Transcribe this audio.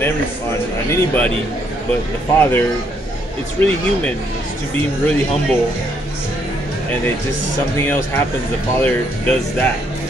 anybody, but the father, it's really human. It's to be really humble, and it just something else happens. The father does that.